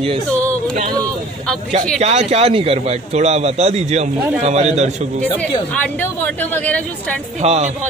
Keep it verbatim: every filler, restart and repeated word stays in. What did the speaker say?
Yes. तो उनको क्या क्या क्या नहीं कर पाए, थोड़ा बता दीजिए हम हमारे दर्शकों को। जैसे अंडर वाटर वगैरह जो स्टंट्स थे, हाँ। उन्होंने बहुत।